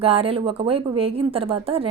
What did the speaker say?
గారెలు ఒకవైపు వేగిన తర్వాత.